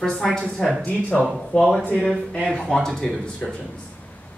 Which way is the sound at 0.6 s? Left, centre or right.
Centre.